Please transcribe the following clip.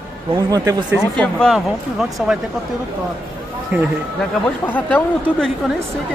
Vamos manter vocês informados. Vamos que vamos, que só vai ter conteúdo top. Já acabou de passar até um YouTube aqui que eu nem sei quem.